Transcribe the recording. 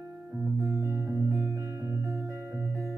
(no speech)